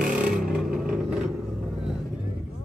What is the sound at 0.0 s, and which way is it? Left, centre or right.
Vehicle, centre.